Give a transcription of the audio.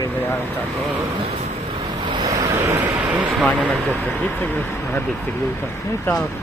Járunk át valahogy. És majdnem megdobtak biciklit, mert bicikli útnak nyitál.